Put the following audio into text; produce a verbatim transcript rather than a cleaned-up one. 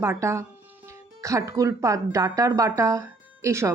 বাটা, খাটকোল পা ডাঁটার বাটা, এসব।